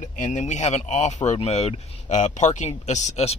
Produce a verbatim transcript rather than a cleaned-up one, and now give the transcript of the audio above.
And then we have an off-road mode, uh, parking uh, uh,